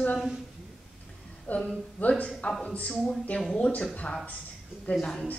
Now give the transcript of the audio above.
Wird ab und zu der rote Papst genannt.